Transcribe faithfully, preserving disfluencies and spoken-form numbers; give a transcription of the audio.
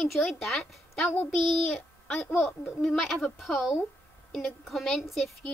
Enjoyed that. That will be, I, well, we might have a poll in the comments if you.